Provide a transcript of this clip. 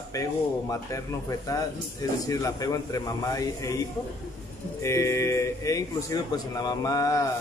Apego materno-fetal, es decir, el apego entre mamá e hijo, e inclusive pues en la mamá.